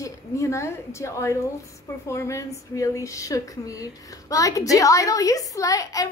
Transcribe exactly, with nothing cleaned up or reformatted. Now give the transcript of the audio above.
You know, G-Idle's performance really shook me. Like, G-Idle, you slay.